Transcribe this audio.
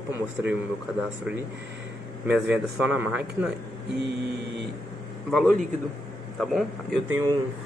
Eu mostrei o meu cadastro ali, minhas vendas só na máquina e valor líquido, tá bom? Eu tenho.